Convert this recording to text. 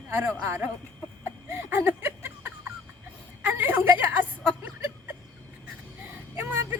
Araw-araw. Ano yung gaya aswang? Yung mga